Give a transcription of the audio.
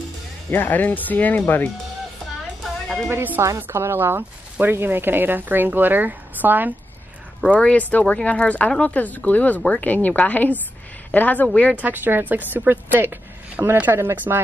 Yeah, I didn't see anybody. Everybody's slime is coming along. What are you making, Ada? Green glitter slime? Rory is still working on hers. I don't know if this glue is working, you guys. It has a weird texture. It's super thick. I'm going to try to mix mine.